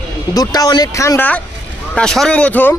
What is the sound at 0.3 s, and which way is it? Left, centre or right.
Speech, left.